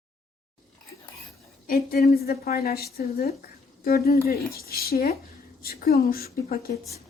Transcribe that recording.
Etlerimizi de paylaştırdık. Gördüğünüz gibi iki kişiye çıkıyormuş bir paket.